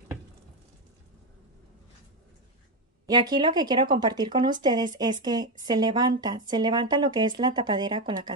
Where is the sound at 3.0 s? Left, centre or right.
Centre.